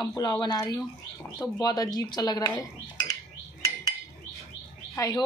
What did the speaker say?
पुलाव बना रही हूँ तो बहुत अजीब सा लग रहा है। I hope.